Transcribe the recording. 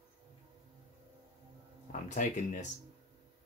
I'm taking this.